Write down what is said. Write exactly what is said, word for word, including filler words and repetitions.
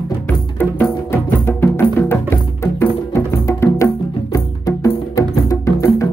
(no speech)